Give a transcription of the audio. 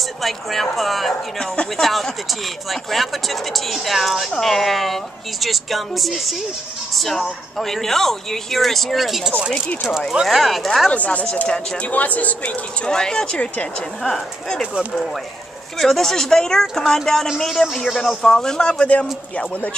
Like Grandpa, you know, without the teeth. Like Grandpa took the teeth out and he's just gums. What do you see? So, I know, you hear a squeaky toy. Squeaky toy, okay. Yeah, that'll got his attention. He wants a squeaky toy. That got your attention, huh? What a good boy. So this is Vader. Come on down and meet him. You're going to fall in love with him. Yeah, we'll let you.